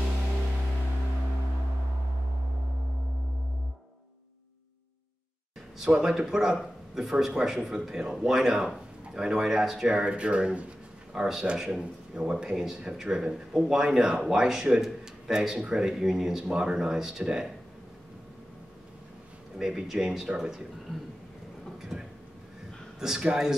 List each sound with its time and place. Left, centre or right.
5.9 s speech: centre
11.1 s speech: centre
19.6 s speech: centre
21.9 s speech: centre